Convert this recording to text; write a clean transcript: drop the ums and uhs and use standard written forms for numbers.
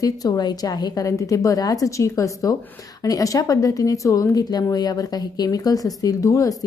चोळायचे आहे, कारण तिथे बराच चीक असतो आणि अशा पद्धतीने चोळून घेतल्यामुळे यावर काही केमिकल्स असतील, धूळ असतील.